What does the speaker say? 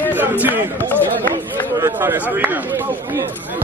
17. Try that screen out.